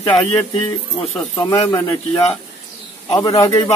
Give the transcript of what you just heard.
चाहिए थी वो समय मैंने किया। अब रह गई।